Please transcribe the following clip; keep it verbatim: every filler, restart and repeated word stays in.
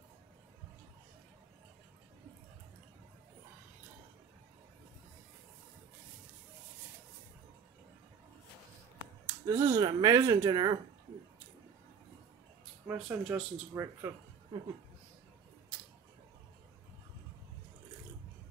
This is an amazing dinner. My son Justin's a great cook.